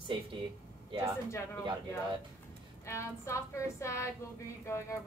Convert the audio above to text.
Safety. Yeah. Just in general. We gotta do that. And software side, we'll be going over.